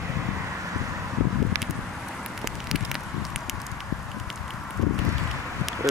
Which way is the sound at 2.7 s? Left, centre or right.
Centre.